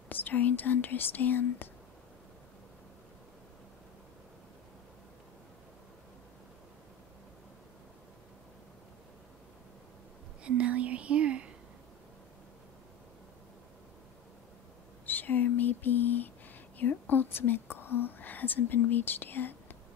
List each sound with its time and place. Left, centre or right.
0.1 s speech: left
10.4 s whispering: right
15.0 s a sound: left
16.7 s speech: left